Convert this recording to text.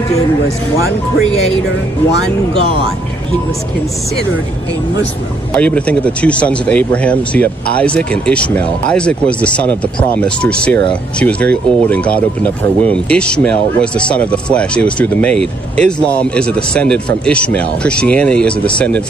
In was one creator, one God. He was considered a Muslim. Are you able to think of the two sons of Abraham? So you have Isaac and Ishmael. Isaac was the son of the promise through Sarah. She was very old and God opened up her womb. Ishmael was the son of the flesh. It was through the maid. Islam is a descendant from Ishmael. Christianity is a descendant